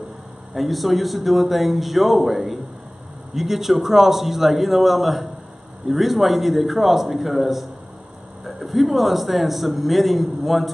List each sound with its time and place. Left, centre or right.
0.6 s a man's voice: centre